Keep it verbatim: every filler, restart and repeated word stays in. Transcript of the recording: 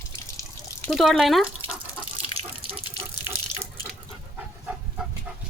तू तोडलाय ना?